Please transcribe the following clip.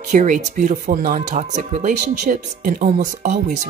Curates beautiful non-toxic relationships and almost always